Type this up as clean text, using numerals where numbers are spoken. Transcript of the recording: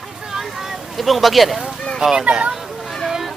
Ini belum kebagian ya? Oh, entar.